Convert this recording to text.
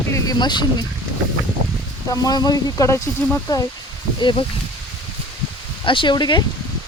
टाकलेली मशीनने, त्यामुळे मग ही कडाची जी मका आहे, हे बघ, अशी एवढी काय.